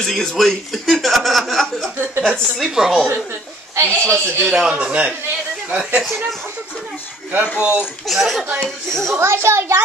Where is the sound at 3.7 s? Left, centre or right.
Right.